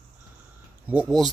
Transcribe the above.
What was